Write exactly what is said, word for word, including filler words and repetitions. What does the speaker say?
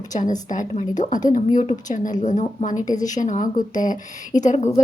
Channel start ಮಾಡಿದ್ದು. ಅದು ನಮ್ಮ ಯೂಟ್ಯೂಬ್ ಚಾನಲ್ಗೂ ಮಾನಿಟೈಸೇಷನ್ ಆಗುತ್ತೆ. ಈ ಥರ ಗೂಗಲ್.